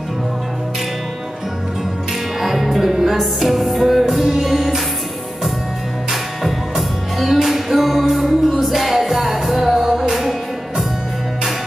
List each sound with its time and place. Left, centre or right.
2.4 s music: centre
7.2 s music: centre
9.8 s music: centre